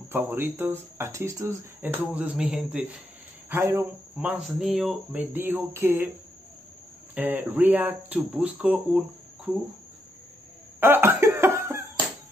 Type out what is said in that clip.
Favoritos artistas. Entonces, mi gente, Jairo Manzanillo me dijo que react to Busco un Q. Ah.